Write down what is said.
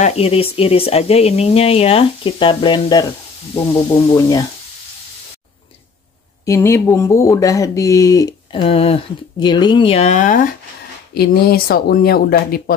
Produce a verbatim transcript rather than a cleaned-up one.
Iris-iris aja ininya ya, kita blender bumbu-bumbunya. Ini bumbu udah digiling eh, ya. Ini sounnya udah dipotong.